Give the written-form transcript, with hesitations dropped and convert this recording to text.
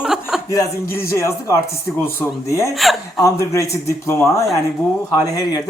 Biraz İngilizce yazdık artistik olsun diye. Undergraduate diploma, yani bu hali her yerde.